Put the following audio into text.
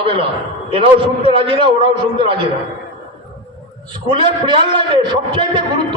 না, এরাও শুনতে রাজি না, ওরাও শুনতে রাজি না। স্কুলের প্রেয়ার লাইনে সবচাইতে গুরুত্ব।